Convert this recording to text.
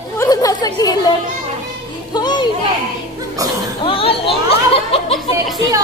Puro nasa gilid. Hoy! Oh, sexy.